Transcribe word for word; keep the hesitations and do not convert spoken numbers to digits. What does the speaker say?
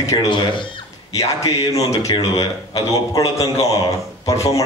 ಕೇಳುವೆ, ಯಾಕೆ ಏನು ಅಂತ ಕೇಳುವೆ. ಅದು ಒಪ್ಕೊಳ್ಳೋ ತನಕ ಪರ್ಫಾರ್ಮ್.